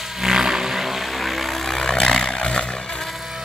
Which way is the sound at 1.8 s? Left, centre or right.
Centre.